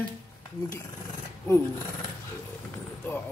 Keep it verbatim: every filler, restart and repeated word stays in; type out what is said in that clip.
Ooh.